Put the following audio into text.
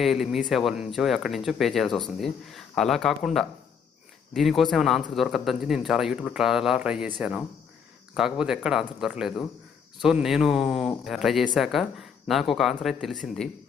వెళ్ళి మీ సేవల నుంచో ఎక్కడి నుంచో పే చేయాల్సి వస్తుంది. అలా కాకుండా దీనికోసం ఏమైనా ఆన్సర్ దొరకద్దని నేను చాలా యూట్యూబ్లో చాలా ట్రై చేశాను. కాకపోతే ఎక్కడ ఆన్సర్ దొరకలేదు. సో నేను ట్రై చేశాక నాకు ఒక ఆన్సర్ అయితే తెలిసింది.